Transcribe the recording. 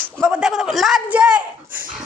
বাবা দেখো দেখো লাগছে।